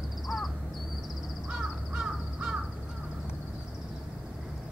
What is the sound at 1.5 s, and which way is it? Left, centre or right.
Crow, centre.